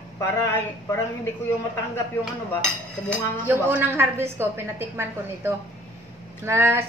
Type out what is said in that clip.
Parang hindi ko yung matanggap yung ano ba, sa bunganga ko ba. Yung unang harvest ko, pinatikman ko nito. Na.